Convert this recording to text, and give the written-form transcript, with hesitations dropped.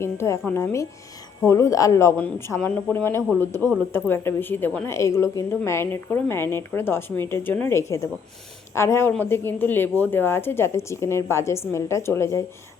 কিন্তু এখন আমি হলুদ আর লবণ, সামান্য পরিমাণে হলুদ দেবো, হলুদটা খুব একটা বেশি দেবো না। এইগুলো কিন্তু ম্যারিনেট করে 10 মিনিটের জন্য রেখে দেবো। আর হ্যাঁ, ওর মধ্যে কিন্তু লেবুও দেওয়া আছে যাতে চিকেনের বাজে স্মেলটা চলে যায়।